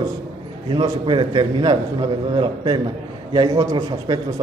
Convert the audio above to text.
Y no se puede terminar, es una verdadera pena. Y hay otros aspectos.